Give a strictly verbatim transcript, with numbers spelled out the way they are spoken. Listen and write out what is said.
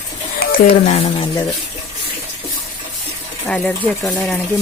കയറുന്നതാണ് നല്ലത്. അലർജിയൊക്കെ ഉള്ളവരാണെങ്കിൽ.